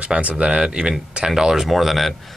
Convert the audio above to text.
Expensive than it, even $10 more than it.